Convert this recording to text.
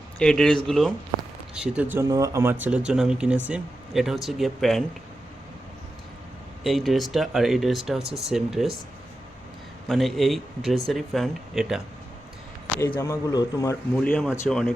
এই ড্রেসগুলো শীতের জন্য আমার ছেলের জন্য আমি কিনেছি। এটা হচ্ছে গিয়ে প্যান্ট। এই ড্রেসটা আর এই ড্রেসটা হচ্ছে সেম ড্রেস, মানে এই ড্রেসেরই প্যান্ট এটা। এই জামাগুলো তোমার মূল্যম আছে অনেক।